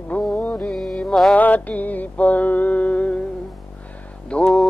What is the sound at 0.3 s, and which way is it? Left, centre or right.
Music, left.